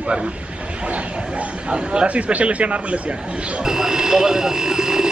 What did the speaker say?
பாருங்க. Lassi special லஸ்ஸியா normal லஸ்ஸியா?